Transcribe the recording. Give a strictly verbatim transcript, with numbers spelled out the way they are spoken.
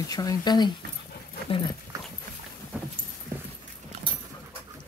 Trying Belly. Bella.